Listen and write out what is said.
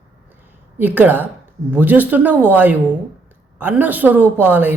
ఇక్కడ భుజిస్తున్న వాయువు అన్న స్వరూపాలైన.